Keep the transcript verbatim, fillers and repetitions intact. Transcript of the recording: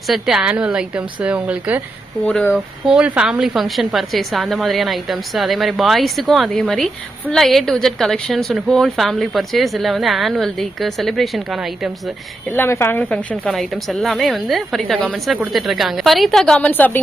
Set annual items, உங்களுக்கு ஒரு whole family function purchase அந்த மாதிரியான ஐட்டம்ஸ். அதே மாதிரி பாய்ஸுக்கும் அதே மாதிரி ஃபுல்லாக A to Z collections, whole family purchase, இல்லை வந்து ஆனுவல் டேக்கு செலிப்ரேஷனுக்கான ஐட்டம்ஸ் எல்லாமே, ஃபேமிலி ஃபங்க்ஷனுக்கான ஐட்டம்ஸ் எல்லாமே வந்து ஃபரிதா கார்மெண்ட்ஸ்ல கொடுத்துட்டு இருக்காங்க. ஃபரிதா கார்மெண்ட்ஸ்.